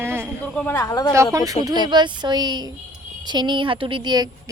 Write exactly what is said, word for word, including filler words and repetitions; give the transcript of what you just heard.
সুন্দর করে মানে আলাদা আলাদা। তখন শুধুই বাস ওই ছেনি হাতুড়ি দিয়ে।